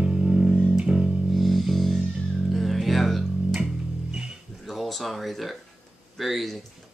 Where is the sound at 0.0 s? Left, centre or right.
Centre.